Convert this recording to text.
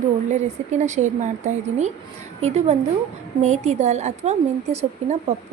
ಒಳ್ಳೆ ರೆಸಿಪಿನ ಶೇರ್ ಮಾಡ್ತಾ ಇದ್ದೀನಿ. ಇದು ಬಂದು ಮೇಥಿ ದಾಲ್ ಅಥವಾ ಮೆಂತ್ಯ ಸೊಪ್ಪಿನ ಪಪ್ಪು.